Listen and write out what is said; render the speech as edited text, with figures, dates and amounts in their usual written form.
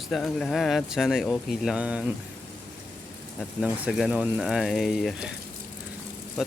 Kumusta ang lahat? Sana'y okay lang. At nang sa ganon ay